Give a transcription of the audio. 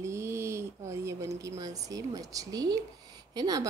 और ये बन गई मासी मछली, है ना।